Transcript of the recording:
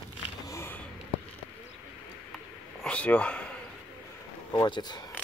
Все, хватит.